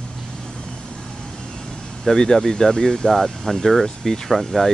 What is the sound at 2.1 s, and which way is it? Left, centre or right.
Speech, centre.